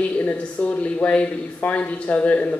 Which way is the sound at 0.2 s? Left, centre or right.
Left.